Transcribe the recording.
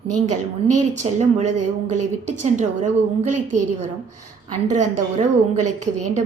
நீங்கள் முன்னேறி செல்லும் பொழுது உங்களை விட்டு சென்ற உறவு உங்களை தேடி வரும். அன்று அந்த உறவு உங்களுக்கு வேண்டும்.